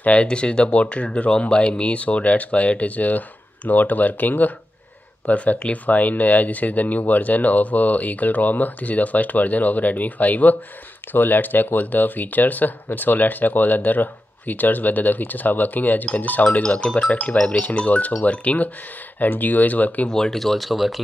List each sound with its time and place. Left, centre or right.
0.0 s speech: left
16.6 s speech: left
19.1 s speech: left
20.1 s speech: centre